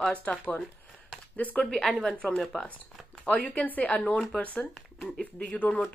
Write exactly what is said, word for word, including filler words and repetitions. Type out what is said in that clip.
Are stuck on. This could be anyone from your past, or you can say a known person if you don't want to.